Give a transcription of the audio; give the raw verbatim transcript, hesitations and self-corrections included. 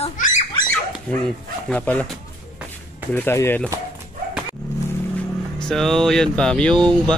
Mm, nga pala. Bili tayo yelo. So, yan pam. Yung